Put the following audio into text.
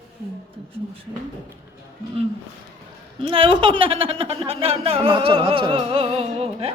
সমস্যা নেই। না, ও না না না না না না। হাত ছাড়ো, হাত ছাড়ো। হ্যাঁ।